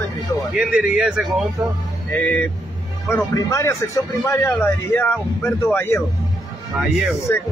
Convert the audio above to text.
San Cristóbal. ¿Quién dirigía ese conjunto? Bueno, primaria, sección primaria la dirigía Humberto Vallejo. Vallejo.